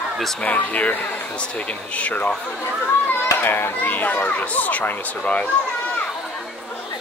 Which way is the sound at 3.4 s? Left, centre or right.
Left.